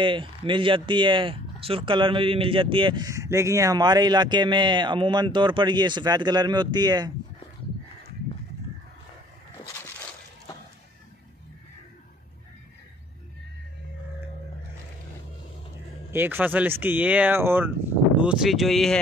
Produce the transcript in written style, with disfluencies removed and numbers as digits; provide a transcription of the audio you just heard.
मिल जाती है, सुर्ख कलर में भी मिल जाती है, लेकिन ये हमारे इलाके में अमूमन तौर पर ये सफ़ेद कलर में होती है। एक फसल इसकी ये है और दूसरी जो ये है।